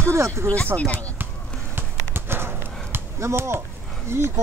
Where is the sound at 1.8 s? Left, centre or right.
Right.